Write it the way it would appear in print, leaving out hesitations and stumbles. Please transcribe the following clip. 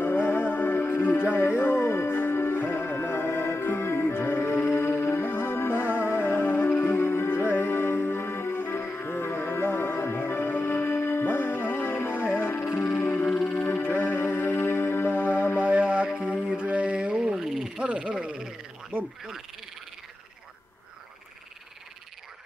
Ki Jai, Om Mahamaya Ki Jai, Mahamaya Ki Jai, Lama Mahamaya Ki Jai, Mahamaya Ki Jai, Om Har Har Bum.